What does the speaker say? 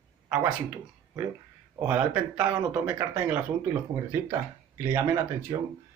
a Washington. Oye, ojalá el Pentágono tome cartas en el asunto y los congresistas y le llamen la atención.